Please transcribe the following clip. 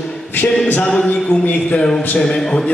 Všem závodníkům jejich trenérům přejeme hodně.